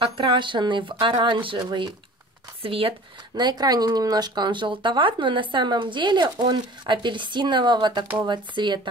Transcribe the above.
Окрашенный в оранжевый цвет. На экране немножко он желтоват, но на самом деле он апельсинового такого цвета.